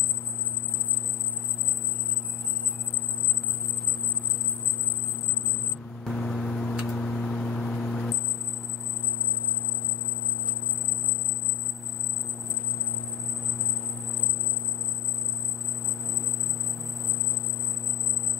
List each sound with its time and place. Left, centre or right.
6.0 s vehicle: centre
6.9 s a sound: centre
7.7 s vehicle: centre